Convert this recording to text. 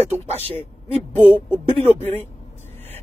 Tó ń pàṣẹ níbo? Obìnrin lobìnrin.